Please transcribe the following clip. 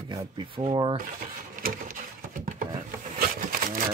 We got before.